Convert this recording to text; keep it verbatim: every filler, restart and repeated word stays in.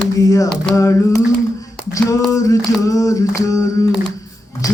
ತಂಗಿಯ ಬಾಳು ಜೋರು ಜೋರು ಜೋರು.